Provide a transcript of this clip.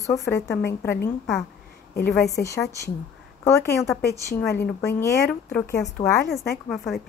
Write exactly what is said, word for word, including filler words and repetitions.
Sofrer também pra limpar. Ele vai ser chatinho. Coloquei um tapetinho ali no banheiro, troquei as toalhas, né, como eu falei.